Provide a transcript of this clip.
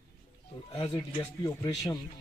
तो as a DSP operation.